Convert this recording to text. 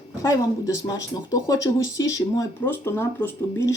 Хай вам буде смачно. Хто хоче густіші, може просто-напросто більше.